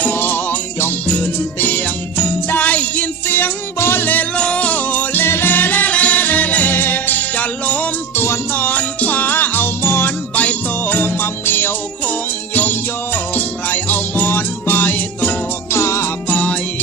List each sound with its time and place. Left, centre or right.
0.0 s music: left
2.2 s jingle bell: left
2.6 s music: left
4.4 s music: left
5.2 s music: left
6.7 s music: left
8.1 s music: left
10.3 s music: left
15.7 s music: left
16.3 s music: left